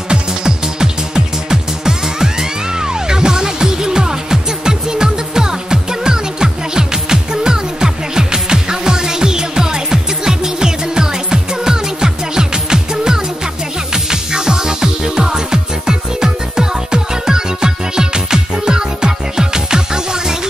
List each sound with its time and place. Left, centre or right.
0.1 s music: right